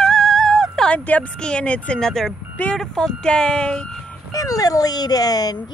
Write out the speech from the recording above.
I'm Debski, and it's another beautiful day in Little Eden.